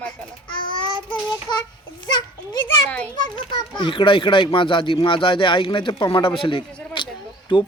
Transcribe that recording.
इकडं इकडं ऐक माझा आधी, माझा आधी ऐक, नाही तर पमाटा बसेल एक. तो.